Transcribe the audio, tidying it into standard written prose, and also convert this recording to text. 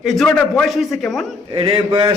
এই জোড়াটার বয়স হয়েছে কেমন? এর বয়স।